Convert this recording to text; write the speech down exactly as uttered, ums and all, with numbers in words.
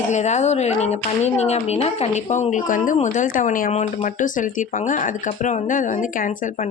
இதில் ஏதாவது ஒரு நீங்கள் பண்ணியிருந்தீங்க அப்படின்னா கண்டிப்பாக உங்களுக்கு வந்து முதல் தவணை அமௌண்ட் மட்டும் செலுத்தியிருப்பாங்க. அதுக்கப்புறம் வந்து அதை வந்து கேன்சல் பண்ணி.